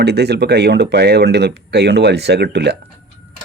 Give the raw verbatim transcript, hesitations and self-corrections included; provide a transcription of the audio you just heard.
ഇത് ചിലപ്പോൾ കൈ കൊണ്ട്, പഴയ വണ്ടി കൈ കൊണ്ട് വലിച്ചാൽ കിട്ടില്ല.